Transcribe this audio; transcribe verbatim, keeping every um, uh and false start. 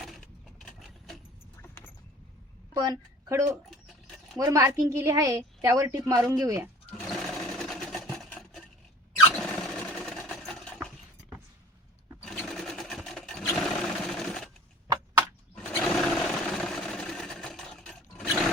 आपण खडू वर मार्किंग केली आहे, त्यावर टीप मारून घेऊया.